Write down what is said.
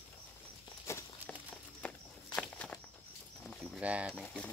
Không chịu ra này kia.